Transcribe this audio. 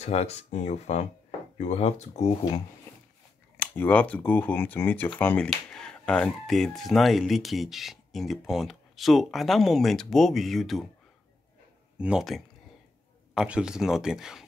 Tasks in your farm, you will have to go home. You have to go home to meet your family, and there's now a leakage in the pond. So at that moment, what will you do? Nothing. Absolutely nothing.